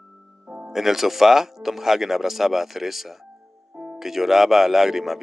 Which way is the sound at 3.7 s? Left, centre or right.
Right.